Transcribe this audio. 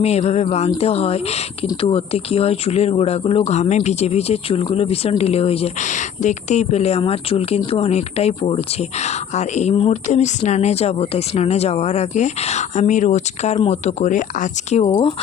এভাবে বাঁধতে হয়, কিন্তু ওতে কী হয়, চুলের গোড়াগুলো ঘামে ভিজে ভিজে চুলগুলো ভীষণ ঢিলে হয়ে যায়। দেখতেই পেলে আমার চুল কিন্তু অনেকটাই পড়ছে। আর এই মুহূর্তে আমি স্নানে যাব, তাই স্নানে যাওয়ার আগে আমি রোজকার মতো করে আজকেও।